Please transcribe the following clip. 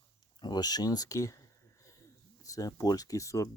Вашинський. Це польський сорт.